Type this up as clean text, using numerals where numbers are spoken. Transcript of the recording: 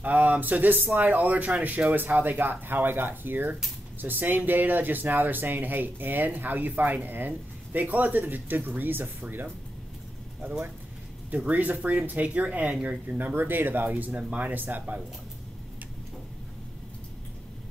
So this slide, all they're trying to show is how I got here. So same data, just now they're saying, hey, n, how you find n. They call it the degrees of freedom, by the way. Degrees of freedom, take your n, your number of data values, and then minus that by 1.